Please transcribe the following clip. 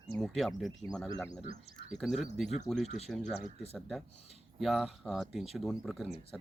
मोठी अपडेट ही म्हणावी लागणार आहे. एकंदरीत दिघी पोलीस स्टेशन जे आहे ते सध्या या 302 प्रकरणी.